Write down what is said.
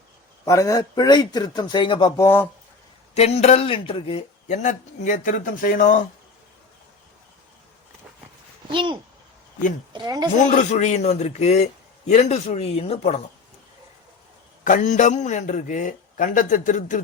பாருங்க, பிழை திருத்தம் செய்யுங்க பார்ப்போம். தென்றல் என்று இருக்கு, என்ன இங்க திருத்தம் செய்யணும்? இன். இன். ரெண்டு. மூன்று சுழியின் வந்திருக்கு, இரண்டு சுழின்னு போடணும். கண்டம் என்று இருக்கு, கண்டத்தை திருத்தி.